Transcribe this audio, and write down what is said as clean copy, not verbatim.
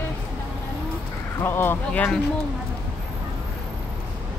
Oo, yan.